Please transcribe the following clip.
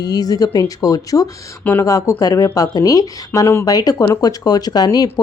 ఈజీగా పెంచుకోవచ్చు. మునగాకు, కరివేపాకుని మనం బయట కొనుక్కొచ్చుకోవచ్చు, కానీ.